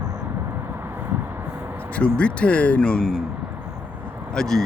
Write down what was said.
저 밑에는 아직.